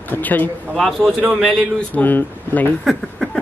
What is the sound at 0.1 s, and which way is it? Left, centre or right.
Speech, left.